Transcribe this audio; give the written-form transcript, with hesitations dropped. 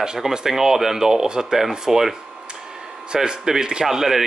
Så jag kommer stänga av den då och så att den får, så det blir lite kallare.